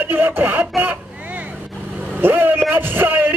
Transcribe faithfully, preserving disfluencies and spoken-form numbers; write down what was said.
Wako hapa, wewe maafisa.